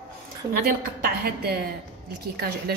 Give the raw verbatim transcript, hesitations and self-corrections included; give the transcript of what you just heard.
غادي نقطع هاد الكيكه على.